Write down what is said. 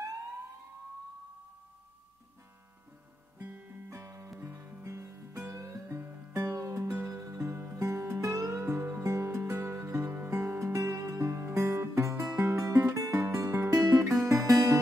(no speech)